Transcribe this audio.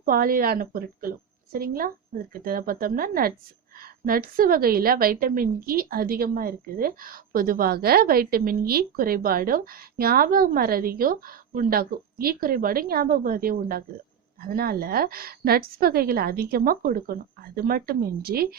பாலிலான பொருட்களும். சரிங்களா? அதற்கு பார்த்தோம்னா நட்ஸ். நட்ஸ் வகையில் வைட்டமின் இ அதிகமாக இருக்குது. பொதுவாக வைட்டமின் இ குறைபாடும் ஞாபக மறதியும் உண்டாக்கும். இ குறைபாடு ஞாபக மறதியும் உண்டாக்குது. அதனால நட்ஸ் வகைகளை அதிகமாக கொடுக்கணும். அது மட்டுமின்றி